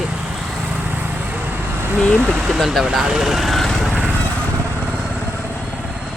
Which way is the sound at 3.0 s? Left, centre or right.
Centre.